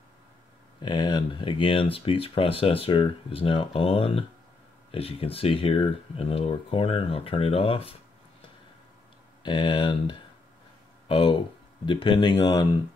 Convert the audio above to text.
And again, speech processor is now on. As you can see here in the lower corner, I'll turn it off. And oh, depending on